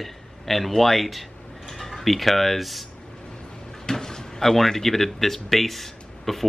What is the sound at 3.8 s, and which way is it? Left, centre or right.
Drawer open or close, left.